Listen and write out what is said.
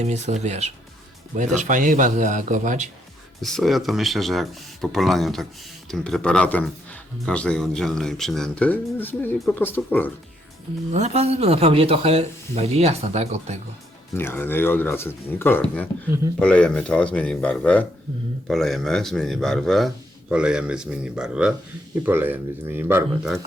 Jest to, wiesz, bo ja też fajnie chyba zareagować. Wiesz co, ja to myślę, że jak po polaniu tak tym preparatem każdej oddzielnej przynęty zmieni po prostu kolor. No na pewno będzie trochę bardziej jasna, tak, od tego. Nie, ale no i od razu zmieni kolor, nie? Polejemy to, zmieni barwę, polejemy, zmieni barwę, polejemy, zmieni barwę i polejemy, zmieni barwę, tak?